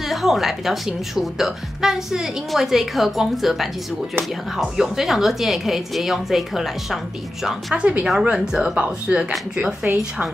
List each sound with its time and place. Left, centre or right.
0.1 s a woman's voice: centre
4.7 s a woman's voice: centre
7.4 s speech: centre